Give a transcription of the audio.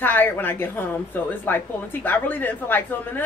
Tired when I get home, so it's like pulling teeth. I really didn't feel like filming.